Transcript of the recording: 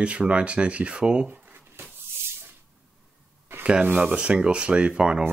From 1984. Again, another single sleeve vinyl.